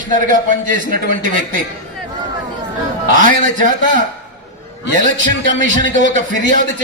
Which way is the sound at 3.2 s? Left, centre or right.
Right.